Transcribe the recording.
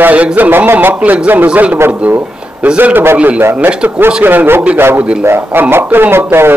Exam ನಮ್ಮ ಮಕ್ಕಳು exam result ಬರೆದು ರಿಸಲ್ಟ್ ಬರಲಿಲ್ಲ, ನೆಕ್ಸ್ಟ್ ಕೋರ್ಸ್ಗೆ ನನಗೆ ಹೋಗ್ಲಿಕ್ಕೆ ಆಗುದಿಲ್ಲ. ಆ ಮಕ್ಕಳು ಮತ್ತು.